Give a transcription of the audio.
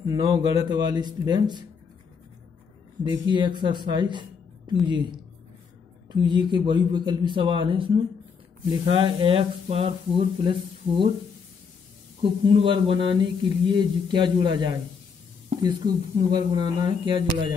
नौ गणित वाले स्टूडेंट्स, देखिए एक्सरसाइज 2J के बहुविकल्पी सवाल है। इसमें लिखा है x power 4 plus 4 को पूर्ण वर्ग बनाने के लिए क्या जोड़ा जाए, तो इसको पूर्ण वर्ग बनाना है, क्या जोड़ा जाए।